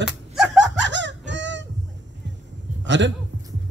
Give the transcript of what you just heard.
አይደል?